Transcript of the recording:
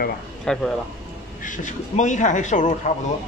吧？看出来了。是，猛一看还瘦肉差不多。